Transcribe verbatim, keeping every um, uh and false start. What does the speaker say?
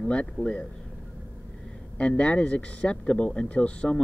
Let live. And that is acceptable until someone